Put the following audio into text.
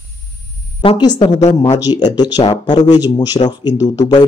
ಪಾಕಿಸ್ತಾನದ ಮಾಜಿ ಅಧ್ಯಕ್ಷ ಪರ್ವೇಜ್ ಮುಷರಫ್ ಇಂದು ದುಬೈ.